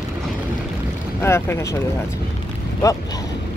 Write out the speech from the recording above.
I think I showed you that. Well.